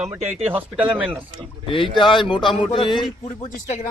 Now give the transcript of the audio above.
মোটামুটি এইটাই হসপিটালের মেন রাস্তা। এইটাই মোটামুটি। 20-25টা।